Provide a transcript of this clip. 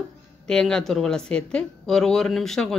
தேங்காய் துருவலை சேர்த்து ஒரு நிமிஷம்.